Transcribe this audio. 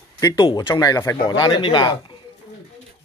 Cái tủ ở trong này là phải bỏ ra đấy mấy bà.